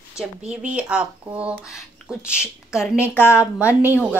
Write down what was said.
जब भी आपको कुछ करने का मन नहीं होगा।